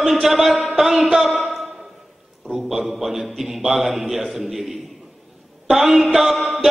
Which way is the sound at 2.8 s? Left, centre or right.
Centre.